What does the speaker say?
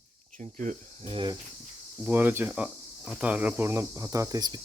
Çünkü bu aracı hata raporuna, hata tespit.